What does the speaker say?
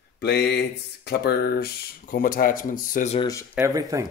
Blades, clippers, comb attachments, scissors, everything.